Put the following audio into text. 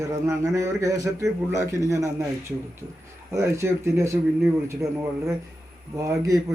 അന്ന് അങ്ങനെ ഒരു കേസറ്റ് ഫുള്ളാക്കി ഞാൻ അന്ന് അയച്ചു കൊടുത്തു. അത് അയച്ചു കൊടുത്തതിന് ശേഷം പിന്നെ വിളിച്ചിട്ട് പറഞ്ഞു, വളരെ ഭാഗ്യമായി.